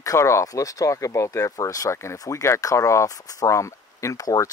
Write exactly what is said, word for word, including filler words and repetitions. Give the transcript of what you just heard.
Cut off. Let's talk about that for a second. If we got cut off from imports